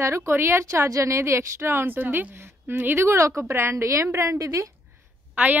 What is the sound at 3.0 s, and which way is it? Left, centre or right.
A woman's voice, right.